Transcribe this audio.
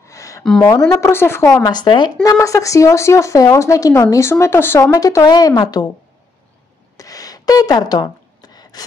Μόνο να προσευχόμαστε να μας αξιώσει ο Θεός να κοινωνήσουμε το σώμα και το αίμα Του. Τέταρτον,